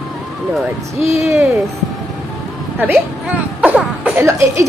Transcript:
লজিস খাবি? এই।